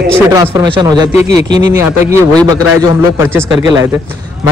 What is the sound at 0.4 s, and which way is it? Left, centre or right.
Speech, centre.